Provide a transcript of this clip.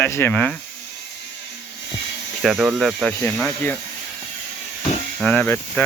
Tashlayman. Ikkita to'ldirib tashlayman, keyin mana bu yerda.